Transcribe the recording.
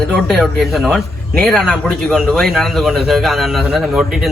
ஒட்டின்னு சொன்னவன் நேராக நான் பிடிச்சி கொண்டு போய் நடந்து கொண்டு கேட்க அந்த அண்ணா சொன்னா, ஒட்டிட்டு.